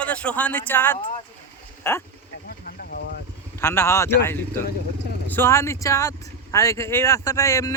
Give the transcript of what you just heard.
আমাদের সোহানি চাঁদ। হ্যাঁ, ঠান্ডা হাওয়া যায়নি তো। সোহানি চাঁদ। আর এই রাস্তাটা এমনি।